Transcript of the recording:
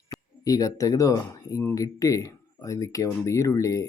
ಈಗ ತೆಗೆದು ಹಿಂಗಿಟ್ಟು ಅದಕ್ಕೆ ಒಂದು ಈರುಳ್ಳಿ.